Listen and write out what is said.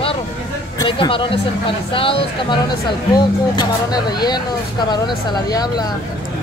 Barro. Trae camarones empanizados, camarones al coco, camarones rellenos, camarones a la diabla.